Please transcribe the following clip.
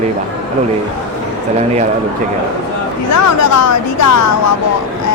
လေးပါ။အဲ့လိုလေးဇာတ်လမ်းလေးကတော့အဲ့လိုဖြစ်ခဲ့တယ် ဒီဇာတ်ကောင်အတွက်ကတော့အဓိကဟိုပါပေါ့။